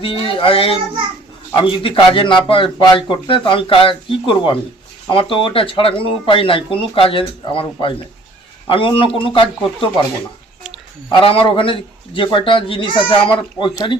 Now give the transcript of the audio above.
আমি যদি কাজে না পাই করতে, তো আমি কী করবো? আমার তো ওটা ছাড়া কোনো উপায় নাই, কোনো কাজের আমার উপায় নাই। আমি অন্য কোনো কাজ করতেও পারবো না। আর আমার ওখানে যে কয়টা জিনিস আছে আমার ওইখানেই।